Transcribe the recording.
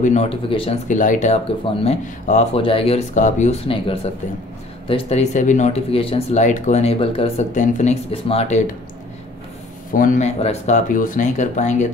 भी नोटिफिकेशंस की लाइट है आपके फ़ोन में ऑफ हो जाएगी और इसका आप यूज़ नहीं कर सकते। तो इस तरीके से भी नोटिफिकेशंस लाइट को इनेबल कर सकते हैं Infinix Smart 8 phone में और इसका आप यूज़ नहीं कर पाएंगे।